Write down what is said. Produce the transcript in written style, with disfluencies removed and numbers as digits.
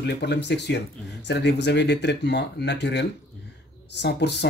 Les problèmes sexuels. C'est-à-dire vous avez des traitements naturels 100%.